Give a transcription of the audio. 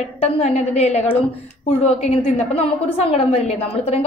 പെട്ടെന്ന് തന്നെ അതിന്റെ ഇലകളും പുഴുവൊക്കെ ഇങ്ങനെ തിന്നപ്പോൾ നമുക്കൊരു സങ്കടം വരില്ലേ? നമ്മൾ ഇത്രയും.